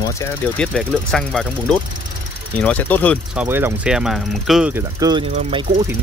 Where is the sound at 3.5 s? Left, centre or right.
Centre.